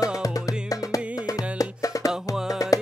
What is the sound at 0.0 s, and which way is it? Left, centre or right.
Music, left.